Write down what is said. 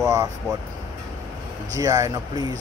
Off, but GI no please.